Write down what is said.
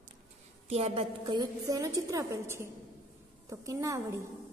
ત્યારબાદ કયું શેનું ચિત્ર આપેલ છે? તો કે નાવડી.